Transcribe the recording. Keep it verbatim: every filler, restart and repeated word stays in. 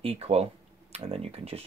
equal, and then you can just